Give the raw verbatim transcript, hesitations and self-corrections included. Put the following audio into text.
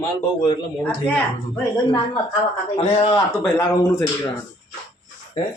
માલ બહુ હોય એટલે મોડું થઈ જાય. ભાઈ લોહી માનમાં ખાવા ખાવા. અને આ તો પહેલા મોડું થઈ ગયું. હે.